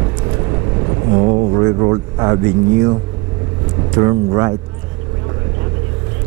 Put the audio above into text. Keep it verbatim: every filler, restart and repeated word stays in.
Oh, Railroad Avenue. Turn right.